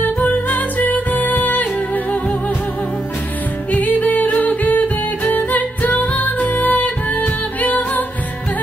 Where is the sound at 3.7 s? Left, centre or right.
Left.